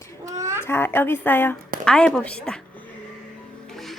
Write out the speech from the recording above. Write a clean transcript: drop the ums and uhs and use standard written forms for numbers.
자, 여기 있어요. 아 해봅시다.